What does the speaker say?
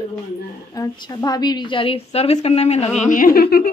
अच्छा, भाभी बेचारी सर्विस करने में लगी हुई है।